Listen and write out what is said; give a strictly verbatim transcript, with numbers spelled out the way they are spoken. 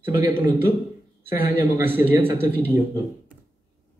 Sebagai penutup, saya hanya mau kasih lihat satu video.